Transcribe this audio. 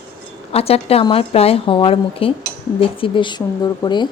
আচারটা আমার প্রায় হওয়ার মুখে, দেখছি বেশ সুন্দর করে।